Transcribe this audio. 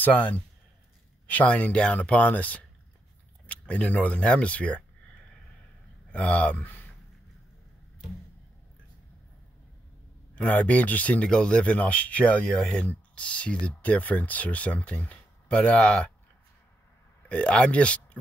Sun shining down upon us in the Northern Hemisphere. It'd be interesting to go live in Australia and see the difference or something. But I'm just